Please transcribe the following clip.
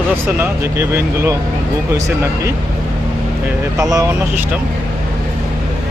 যাচ্ছে না যে কেবিনগুলো বুক হয়েছে নাকি, তালা অন্য সিস্টেম।